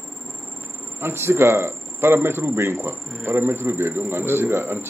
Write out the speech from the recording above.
An tɛ se ka paramètres bɛ yen quoi, paramètres bɛ yen, donc an tɛ se ka an tɛ.